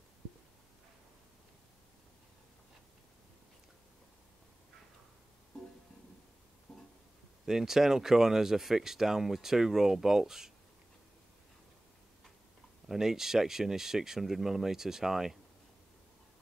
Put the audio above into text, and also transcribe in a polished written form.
The internal corners are fixed down with two Rawlbolts, and each section is 600 millimeters high.